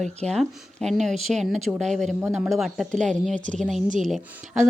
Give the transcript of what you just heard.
ഒഴിക്കുക. എണ്ണ ഒഴിച്ച് എണ്ണ ചൂടായി വരുമ്പോൾ നമ്മൾ വട്ടത്തിൽ അരിഞ്ഞു വെച്ചിരിക്കുന്ന ഇഞ്ചിയില്ലേ, അത്.